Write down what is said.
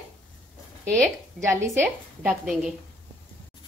एक जाली से ढक देंगे।